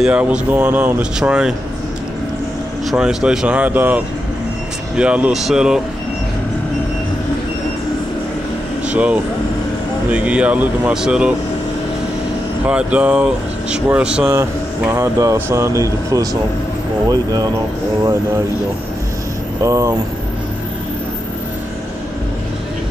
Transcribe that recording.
Yeah, what's going on? This train station hot dog. Yeah, a little setup. So, let me get y'all look at my setup. Hot dog, square sign. My hot dog sign need to put some more weight down on. All right, now you go.